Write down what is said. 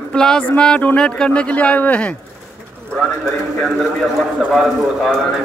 Plasma donate करने के लिए आए हुए हैं। कुरान करीम के अंदर भी अल्लाह तबारक व तआला ने।